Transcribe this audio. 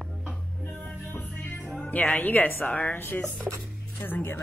Yeah, you guys saw her. She doesn't give